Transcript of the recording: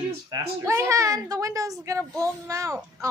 Faster. Wait, Han, the window's gonna blow them out.